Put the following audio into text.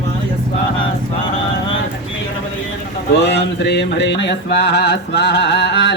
ఓం శ్రీం హ్రీం స్వాహ స్వాహ.